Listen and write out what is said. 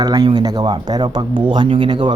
Lang yung ginagawa. Pero pag buuhan yung ginagawa,